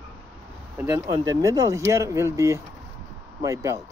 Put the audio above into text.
And then on the middle here will be my belt.